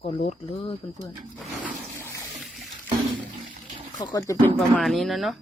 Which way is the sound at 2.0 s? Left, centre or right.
Centre.